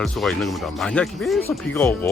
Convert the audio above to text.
수가 있는 겁니다. 만약 계속 비가 오고.